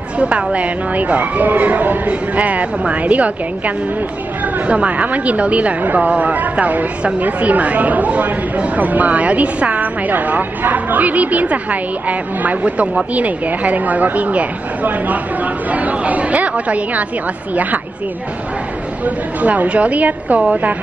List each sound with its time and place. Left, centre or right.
0.2 s speech: right
19.0 s speech: right